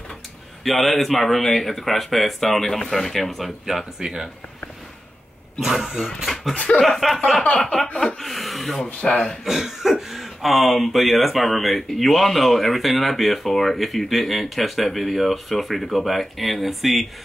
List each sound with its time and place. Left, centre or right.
0.7 s speech: centre
4.0 s speech: centre
5.6 s speech: centre
6.2 s a sound: centre
6.8 s speech: centre
7.5 s a sound: centre
8.2 s speech: centre
9.0 s a sound: centre
9.4 s speech: centre